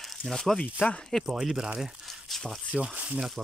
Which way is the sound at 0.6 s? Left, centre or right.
Left.